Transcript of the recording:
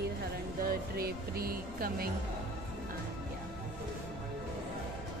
Haran, the drapery coming. Yeah.